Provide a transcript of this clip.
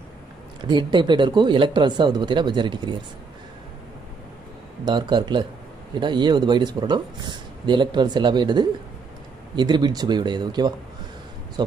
இது என் டைப்பில் என்ன இருக்கும்? எலக்ட்ரான்ஸ் தான் வந்து பார்த்தீங்கன்னா மெஜாரிட்டி கேரியர்ஸ். டார்க்காக இருக்குல்ல, ஏன்னா ஏ வந்து மைனஸ் போகிறோன்னா இந்த எலக்ட்ரான்ஸ் எல்லாமே என்னது? எதிர்மின் சுமையுடையது. ஓகேவா? ஸோ.